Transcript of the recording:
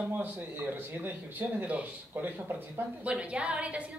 Estamos recibiendo inscripciones de los colegios participantes. Bueno, ya ahorita ha sido